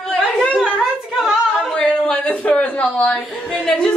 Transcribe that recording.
Okay, that has to come off. I'm wearing one this for the rest of my life. No, just.